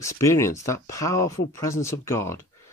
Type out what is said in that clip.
Experience that powerful presence of God.